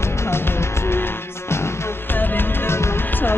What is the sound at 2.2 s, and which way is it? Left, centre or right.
Music, left.